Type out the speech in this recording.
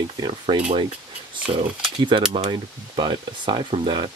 And frame length, so keep that in mind. But aside from that,